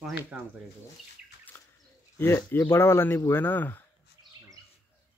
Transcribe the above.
कहीं काम करे के बा। ये बड़ा वाला नींबू है ना?